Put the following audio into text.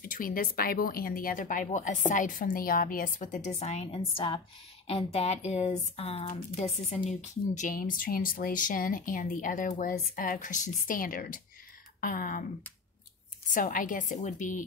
Between this Bible and the other Bible, aside from the obvious with the design and stuff. And that is, this is a New King James translation, and the other was a Christian Standard. So I guess it would be